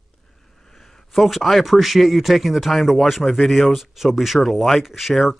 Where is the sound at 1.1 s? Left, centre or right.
Centre.